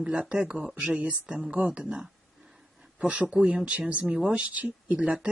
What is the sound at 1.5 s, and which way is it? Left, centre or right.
Speech, right.